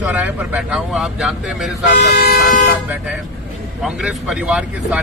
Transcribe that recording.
चौराहे पर बैठा हूं। आप जानते हैं मेरे साथ रफीक खान साहब बैठे हैं, कांग्रेस परिवार के सारे।